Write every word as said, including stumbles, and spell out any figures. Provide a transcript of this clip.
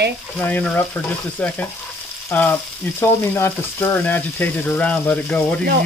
Can I interrupt for just a second? Uh, you told me not to stir and agitate it around, let it go. What do you No.